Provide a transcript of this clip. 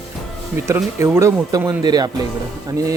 मित्रांनो, एवढं मोठं मंदिर आहे आपल्या इकडं आणि.